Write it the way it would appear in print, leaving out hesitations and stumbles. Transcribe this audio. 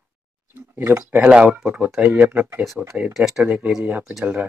ये जो पहला आउटपुट होता है ये अपना फेस होता है। ये टेस्टर देख लीजिए यहाँ पे जल रहा है।